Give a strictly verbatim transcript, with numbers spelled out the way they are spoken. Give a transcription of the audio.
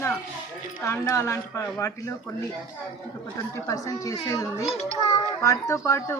తాండా అలాంటి ప- వాటిలో కొన్ని ఒక ట్వంటీ పర్సెంట్ చేసేది ఉంది. వాటితో పాటు.